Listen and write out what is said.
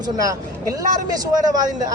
சொன்னா எல்லாருமே சுவனவாதி.